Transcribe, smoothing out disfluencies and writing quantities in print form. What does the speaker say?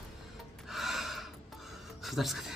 So that's.